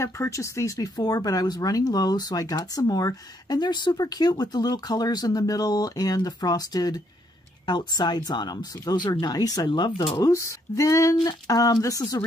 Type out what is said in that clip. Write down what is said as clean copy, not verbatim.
I purchased these before, but I was running low, so I got some more. And they're super cute with the little colors in the middle and the frosted outsides on them. So those are nice. I love those. Then this is a